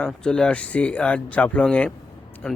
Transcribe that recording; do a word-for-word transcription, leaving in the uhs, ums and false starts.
চলে আসছি আজ জাফলংয়ে।